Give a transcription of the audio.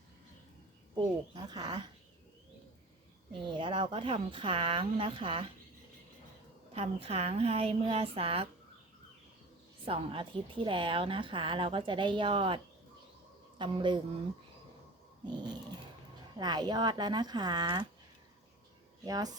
ปลูกนะคะ นี่แล้วเราก็ทำค้างนะคะ ทำค้างให้เมื่อสัก2 อาทิตย์ที่แล้วนะคะ เราก็จะได้ยอด ตำลึง นี่ หลายยอดแล้วนะคะ ยอด